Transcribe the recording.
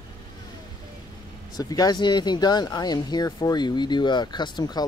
So if you guys need anything done, I am here for you. We do custom